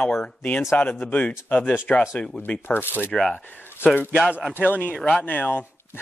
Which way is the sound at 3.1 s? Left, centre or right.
Centre.